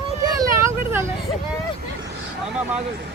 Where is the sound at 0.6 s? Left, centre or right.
Centre.